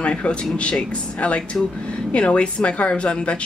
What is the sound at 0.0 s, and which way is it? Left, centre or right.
Speech, left.